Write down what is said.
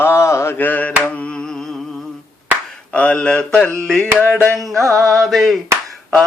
സാഗരം അല തല്ലിയടങ്ങാതെ.